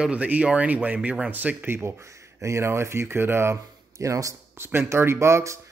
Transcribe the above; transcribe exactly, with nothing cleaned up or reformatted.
Go to the E R anyway and be around sick people. And, you know, if you could, uh, you know, spend thirty bucks.